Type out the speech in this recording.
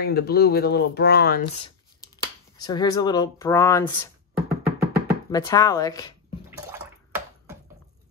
The blue with a little bronze. So here's a little bronze metallic.